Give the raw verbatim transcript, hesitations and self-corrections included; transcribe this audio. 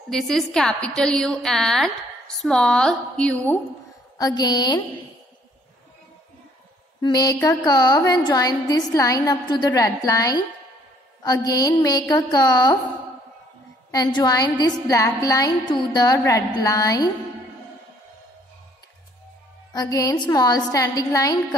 This is capital U and small u. Again, make a curve and join this line up to the red line. Again make a curve and join this black line to the red line. Again small standing line.